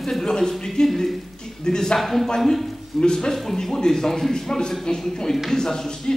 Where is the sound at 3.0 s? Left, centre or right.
Centre.